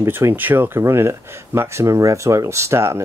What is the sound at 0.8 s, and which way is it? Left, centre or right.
Speech, right.